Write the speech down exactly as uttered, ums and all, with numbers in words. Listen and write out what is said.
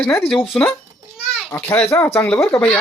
नाही तिचे उपसू ना. हा, खेळायचा चांगलं बरं का भैया.